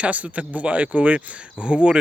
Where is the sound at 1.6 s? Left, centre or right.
Right.